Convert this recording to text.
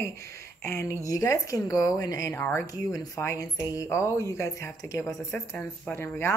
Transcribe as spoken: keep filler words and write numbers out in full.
And you guys can go and, and argue and fight and say, oh, you guys have to give us assistance. But in reality,